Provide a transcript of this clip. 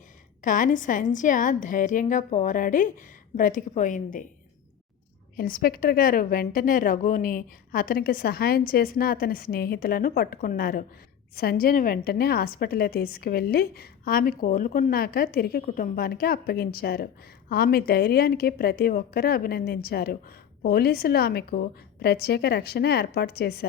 కానీ సంధ్య ధైర్యంగా పోరాడి బ్రతికిపోయింది. ఇన్స్పెక్టర్ గారు వెంటనే రఘుని, అతనికి సహాయం చేసిన అతని స్నేహితులను పట్టుకున్నారు. సంధ్యను వెంటనే హాస్పిటల్కి తీసుకువెళ్ళి ఆమె కోలుకున్నాక తిరిగి కుటుంబానికి అప్పగించారు. ఆమె ధైర్యానికి ప్రతి ఒక్కరూ అభినందించారు. పోలీసులు ఆమెకు ప్రత్యేక రక్షణ ఏర్పాటు చేశారు.